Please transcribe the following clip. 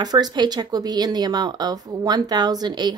My first paycheck will be in the amount of $1,800.